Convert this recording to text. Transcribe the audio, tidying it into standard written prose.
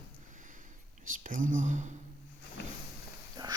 Jest pełno.